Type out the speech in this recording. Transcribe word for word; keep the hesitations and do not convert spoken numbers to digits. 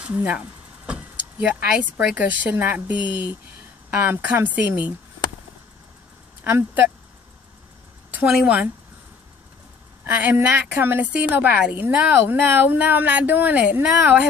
No. Your icebreaker should not be, um, come see me. I'm th- twenty-one. I am not coming to see nobody. No, no, no, I'm not doing it. No, I have